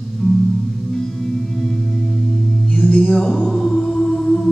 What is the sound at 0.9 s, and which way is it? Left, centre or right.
Music, centre.